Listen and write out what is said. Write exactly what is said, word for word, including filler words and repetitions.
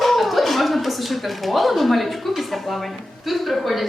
А тут можна посушити голову малючку після плавання. Тут проходять.